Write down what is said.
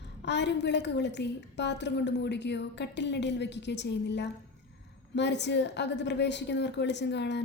ആരും വിളക്ക് കൊളുത്തി പാത്രം കൊണ്ട് മൂടുകയോ കട്ടിലിനടിയിൽ വയ്ക്കുകയോ ചെയ്യുന്നില്ല. മറിച്ച് അകത്ത് പ്രവേശിക്കുന്നവർക്ക് വെളിച്ചം കാണാൻ.